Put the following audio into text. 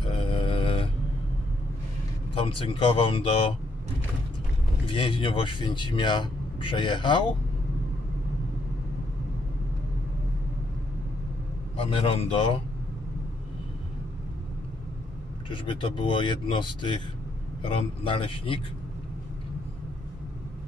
Tą cynkową do więźniów Oświęcimia przejechał. Mamy rondo. Czyżby to było jedno z tych rond naleśnik?